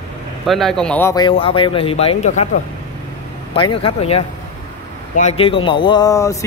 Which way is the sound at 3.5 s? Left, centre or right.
Centre.